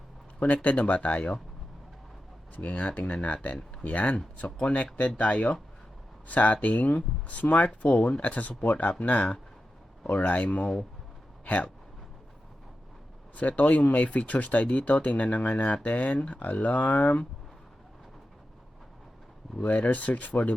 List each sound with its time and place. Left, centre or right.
0.4 s speech: left
2.6 s speech: left
7.9 s speech: left
8.2 s speech: left
13.3 s speech: left
15.7 s speech: left
19.6 s speech: left